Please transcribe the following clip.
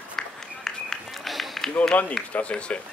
昨日何人来た先生？